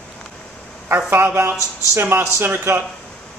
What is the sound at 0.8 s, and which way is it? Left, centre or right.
A man's voice, right.